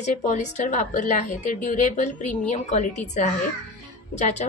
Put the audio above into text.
जे polyester वापरलं आहे ते ड्युरेबल प्रीमियम क्वालिटीचं आहे, ज्याच्या.